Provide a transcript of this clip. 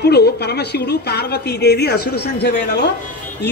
అప్పుడు పరమశివుడు పార్వతీదేవి అసుర సంధ్య వేళలో ఈ